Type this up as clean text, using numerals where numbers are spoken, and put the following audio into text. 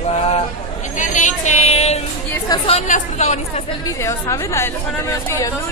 Este es Rachel. Y estas son las protagonistas del vídeo, ¿sabes? La de los anteriores vídeos.